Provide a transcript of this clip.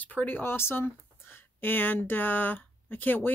It's pretty awesome. And I can't wait.